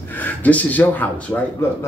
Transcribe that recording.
This is your house, right? Look.